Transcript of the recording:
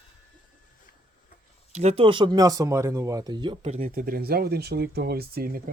Для того, щоб м'ясо маринувати. Йоперний ти дрин. Взяв один чоловік того відстійника.